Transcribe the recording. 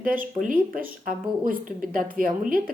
Підеш, поліпиш, або ось тобі да твій амулетик.